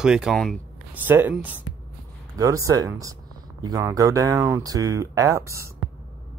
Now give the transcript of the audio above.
Click on settings, go to settings. You're going to go down to apps.